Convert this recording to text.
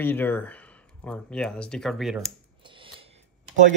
Reader, or yeah, SD card reader. Plug